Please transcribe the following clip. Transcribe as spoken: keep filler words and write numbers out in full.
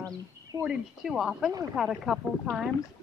Um, portage too often. We've had a couple times.